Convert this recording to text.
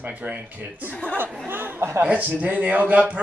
My grandkids. That's the day they all got.